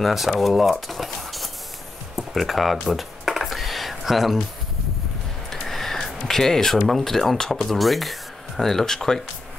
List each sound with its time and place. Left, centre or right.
0.0 s speech: centre
2.1 s computer keyboard: centre
5.5 s speech: centre